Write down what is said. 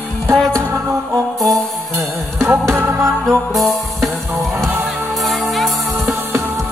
โอ้ที่มันนุ่นองตรงแต่โอ้กูเป็นน้ำมันยกรองแต่นอน